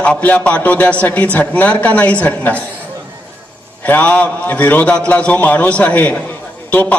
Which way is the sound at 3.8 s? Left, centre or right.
Centre.